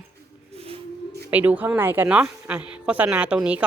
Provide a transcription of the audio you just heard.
ไปดูข้างในกันเนาะอ่ะโฆษณาตรงนี้ก่อน